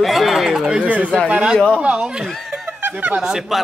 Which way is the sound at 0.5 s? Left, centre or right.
Centre.